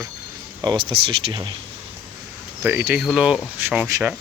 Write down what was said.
অবস্থা সৃষ্টি হয়। তো এটাই হলো সমস্যা।